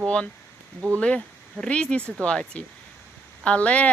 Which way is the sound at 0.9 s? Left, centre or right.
Centre.